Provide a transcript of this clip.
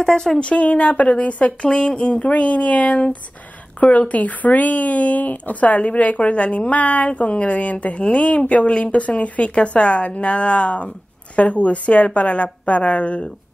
Está hecho en China, pero dice clean ingredients, cruelty free, o sea, libre de crueldad animal, con ingredientes limpios. Limpio significa, o sea, nada perjudicial para el